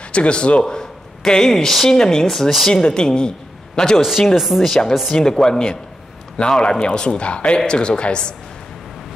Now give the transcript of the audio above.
这个时候给予新的名词、新的定义，那就有新的思想跟新的观念，然后来描述它。哎，这个时候开始。